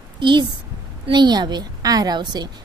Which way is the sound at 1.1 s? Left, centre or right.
Right.